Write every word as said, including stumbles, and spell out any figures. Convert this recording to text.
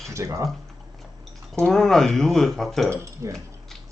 주제가. 코로나 이후의 사태. 예.